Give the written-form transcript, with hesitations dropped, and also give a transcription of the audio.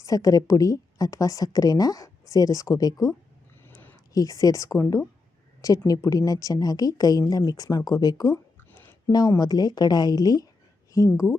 ಸಕ್ಕರೆ ಪುಡಿ ಅಥವಾ ಸಕ್ಕರೆನ ಸೇರಿಸ್ಕೋಬೇಕು. ಹೀಗೆ ಸೇರಿಸ್ಕೊಂಡು ಚಟ್ನಿ ಪುಡಿನ ಚೆನ್ನಾಗಿ ಕೈಯಿಂದ ಮಿಕ್ಸ್ ಮಾಡ್ಕೋಬೇಕು. ನಾವು ಮೊದಲೇ ಕಡಾಯಿಲಿ ಹಿಂಗು.